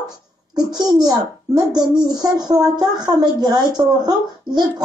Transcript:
nekkini, madam-ik ad lḥuɣ akka, axxam-agi ay ttruḥuɣ, d le